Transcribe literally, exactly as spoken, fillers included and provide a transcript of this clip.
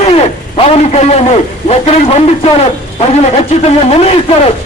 పవన్ కళ్యాణ్ ఎక్కడికి పంపించారో ప్రజలు ఖచ్చితంగా నిర్ణయిస్తారు.